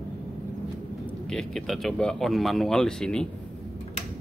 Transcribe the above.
Oke, kita coba on manual di sini.